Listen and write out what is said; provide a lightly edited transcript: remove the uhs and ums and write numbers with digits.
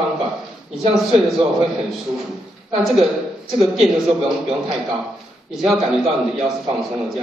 方法，你这样睡的时候会很舒服。但这个垫的时候不用太高，你只要感觉到你的腰是放松的，这样。